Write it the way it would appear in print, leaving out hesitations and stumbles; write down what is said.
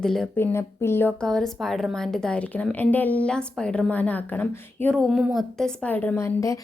ഇതിൽ പിന്നെ pillow cover സ്പൈഡർമാന്റെ ഇതായിരിക്കണം. എന്റെ എല്ലാം സ്പൈഡർമാനാക്കണം. ഈ റൂം മൊത്തം സ്പൈഡർമാന്റെ.